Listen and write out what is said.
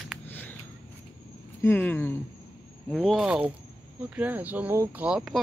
Whoa. Look at that, some old car parts.